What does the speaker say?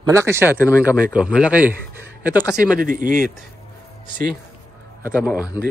Malaki siya. Tingnan mo yung kamay ko. Malaki. Ito kasi maliliit. See? Ito mo, oh. Hindi.